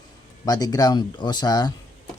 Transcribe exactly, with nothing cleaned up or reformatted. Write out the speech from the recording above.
body ground o sa